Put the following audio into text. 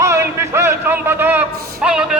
আইন বিষয়ক সম্পাদক, বাংলাদেশ।